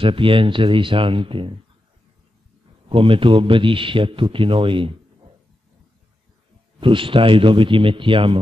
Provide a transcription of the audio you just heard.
Sapienza dei santi, come tu obbedisci a tutti noi. Tu stai dove ti mettiamo.